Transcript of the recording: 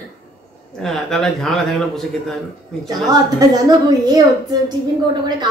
হ্যাঁ, তাহলে ঝামেলা থাকে না, বসে খেতে হয় না। জানো ইয়ে হচ্ছে টিফিন কৌটো করে।